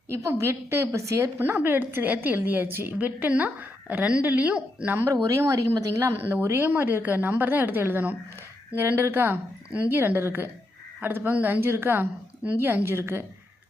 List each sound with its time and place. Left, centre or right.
0.1 s a woman's voice: right; by 4.9 s centre
5.3 s a woman's voice: right